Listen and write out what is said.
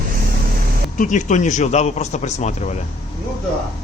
Тут никто не жил, да? Вы просто присматривали? Ну да.